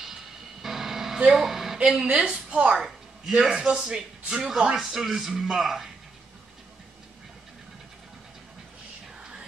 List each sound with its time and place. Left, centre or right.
0.0 s a sound: centre
2.0 s a woman's voice: right
2.8 s a man's voice: centre
4.7 s a man's voice: centre